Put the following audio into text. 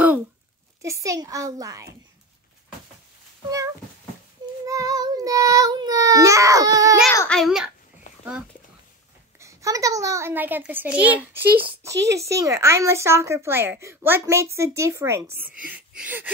No. Just sing a line. No. No, no, no. No, no, I'm not. Okay. Comment down below and like this video. She's a singer. I'm a soccer player. What makes the difference?